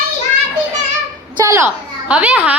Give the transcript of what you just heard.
ચલો, હવે.